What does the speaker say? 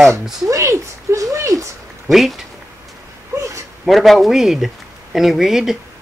Bugs. Wheat! There's wheat! Wheat? Wheat! What about weed? Any weed?